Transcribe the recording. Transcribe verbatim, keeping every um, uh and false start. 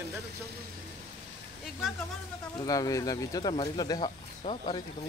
La la video ta mari lo deha. Sob ari tikong.